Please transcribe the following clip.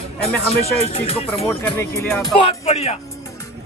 मैं हमेशा इस चीज़ को प्रमोट करने के लिए आता हूँ। बहुत बढ़िया।